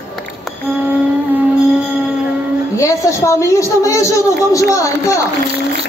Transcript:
E essas palminhas também ajudam, vamos lá então.